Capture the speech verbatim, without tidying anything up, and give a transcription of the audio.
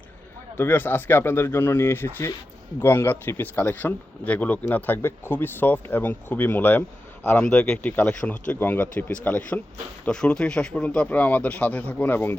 তো ভিউয়ার্স, আজকে আপনাদের জন্য নিয়ে এসেছি গঙ্গা three piece collection, যেগুলো কিনা থাকবে খুবই সফট এবং খুবই মোলায়েম আরামদায়ক একটি কালেকশন হচ্ছে গঙ্গা three piece collection. তো শুরু থেকে শেষ পর্যন্ত আপনারা আমাদের সাথে থাকুন এবং।